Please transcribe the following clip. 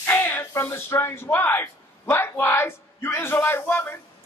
And from the strange wives. Likewise, you Israelite woman,